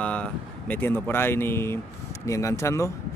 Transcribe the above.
metiendo por ahí ni enganchando.